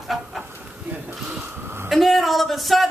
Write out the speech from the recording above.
And then all of a sudden,